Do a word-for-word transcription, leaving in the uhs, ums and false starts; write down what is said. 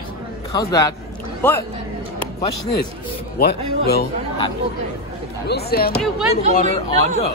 Comes back, but question is, what will happen? Will Sam pour the water on Joe?